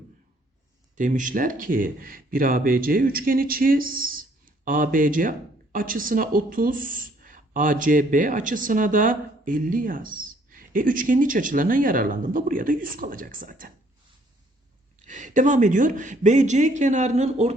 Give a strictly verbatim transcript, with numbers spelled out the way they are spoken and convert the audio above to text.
Demişler ki bir A B C üçgeni çiz. A B C açısına otuz, A C B açısına da elli yaz. E üçgenin iç açılarından yararlandığımda buraya da yüz kalacak zaten. Devam ediyor. B C kenarının orta